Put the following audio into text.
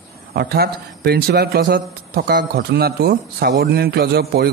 অৰ্থাৎ প্ৰিন্সিপাল ক্লজত থকা ঘটনাটো ছাবঅৰ্ডিনেট ক্লজৰ।